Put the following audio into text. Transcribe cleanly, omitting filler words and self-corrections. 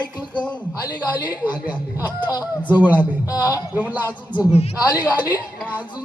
ऐकलं का? आली का आली? आले आले, जवळ आले. हा. तुला म्हणलं अजून जवळ. आली का आली? अजून.